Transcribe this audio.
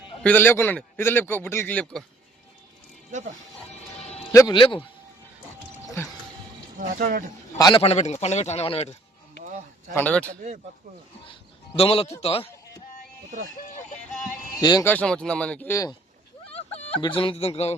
ఇది లేకుండా, ఇది లేపుకో, బుట్టలకి లేపుకో, లేపు లేపు. అన్న పండబెట్టు, పండబెట్టు, అన్న పండబెట్టు, పండబెట్టు. దోమలు వత్తుతావా? ఏం కష్టం వచ్చిందా మనకి? బ్రిడ్జ్ మీద దుంకున్నావు.